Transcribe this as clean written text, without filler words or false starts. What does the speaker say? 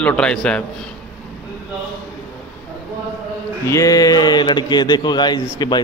लो tricep. ये लड़के देखो गाइस, इसके भाई।